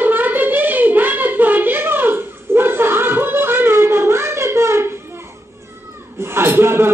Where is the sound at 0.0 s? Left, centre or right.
Right.